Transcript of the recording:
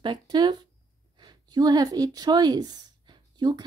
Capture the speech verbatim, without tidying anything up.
Perspective, you have a choice. You